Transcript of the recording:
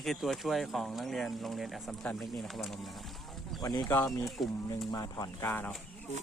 คือตัวช่วยของนักเรียนโรงเรียนอัสสัมชัญเทคนิคนครพนมนะครับ วันนี้ก็มีกลุ่มหนึ่งมาถอนกล้าเนาะ